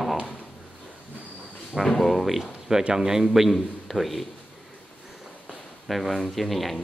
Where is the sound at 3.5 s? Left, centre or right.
Centre.